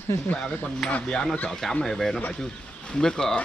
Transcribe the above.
Hôm qua cái con bé nó chở cám này về nó bảo chứ không biết có.